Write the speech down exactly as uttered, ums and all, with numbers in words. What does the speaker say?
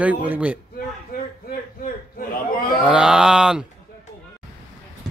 Shoot, will he whip? Clear, clear, clear, clear, clear. Well done.